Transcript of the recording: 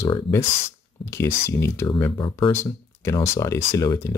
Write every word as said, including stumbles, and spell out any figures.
Work best in case you need to remember a person. You can also add a silhouette in the